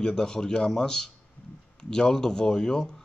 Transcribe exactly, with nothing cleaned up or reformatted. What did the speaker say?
Για τα χωριά μας, για όλο το Βόειο.